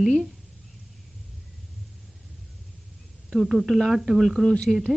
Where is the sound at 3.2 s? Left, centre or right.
Centre.